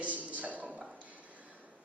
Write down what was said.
Sid Company.